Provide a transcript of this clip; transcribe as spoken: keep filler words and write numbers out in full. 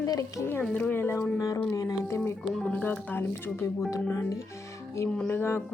అందరికీ అందరూ ఎలా ఉన్నారు? నేనైతే మీకు మునగాకు తాలింపు చూపిపోతున్నా అండి. ఈ మునగాకు.